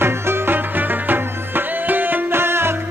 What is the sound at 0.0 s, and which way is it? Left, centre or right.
Music, right.